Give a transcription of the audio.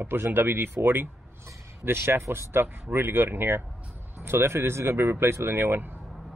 I put some WD-40. The shaft was stuck really good in here. So definitely this is gonna be replaced with a new one.